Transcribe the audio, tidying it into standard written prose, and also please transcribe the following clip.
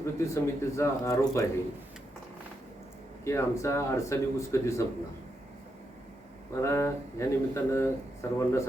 कृती समितीचा आरोप आहे की आमचा आडसाली ऊस कधी संपणार. मला या निमित्तानं सर्वांना.